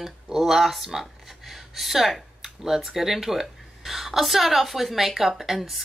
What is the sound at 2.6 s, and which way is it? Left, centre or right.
A woman's voice, centre.